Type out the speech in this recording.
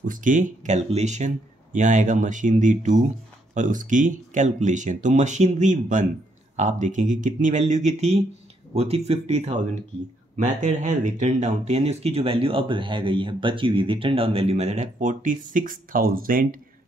उसके कैलकुलेशन। यहाँ आएगा मशीनरी 2 और उसकी कैलकुलेशन। तो मशीनरी 1 आप देखेंगे कितनी वैल्यू की थी, वो थी 50,000 की। मेथड है रिटर्न डाउन, तो यानी उसकी जो वैल्यू अब रह गई है बची हुई, return down value method है 46,000।